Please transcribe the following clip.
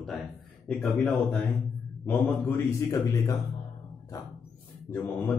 होता है, एक कबीला होता है। मोहम्मद गोरी इसी कबीले का था। जो मोहम्मद।